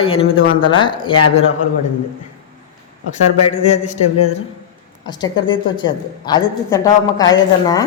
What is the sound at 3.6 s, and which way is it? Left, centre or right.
Speech, left.